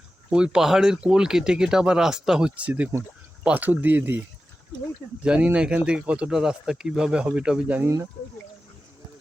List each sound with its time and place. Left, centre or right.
0.3 s speech: centre
5.2 s speech: centre